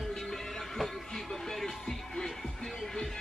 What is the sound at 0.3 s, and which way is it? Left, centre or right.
Music, centre.